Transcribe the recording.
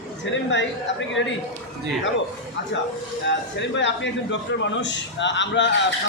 সেলিম ভাই, আপনি কি রেডি? জি। যাবো। আচ্ছা, সেলিম ভাই, আপনি একজন ডক্টর মানুষ। আমরা।